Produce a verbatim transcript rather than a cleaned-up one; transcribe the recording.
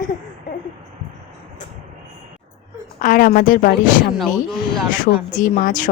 আর আমাদের বাড়ির সামনেই সবজি, মাছ।